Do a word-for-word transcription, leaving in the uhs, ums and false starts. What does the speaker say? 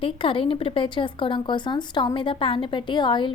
ఈ కర్రీని ప్రిపేర్ చేసుకోవడం కోసం స్టవ్ మీద ప్యాన్ని పెట్టి ఆయిల్.